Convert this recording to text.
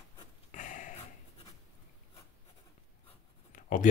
Ovviamente.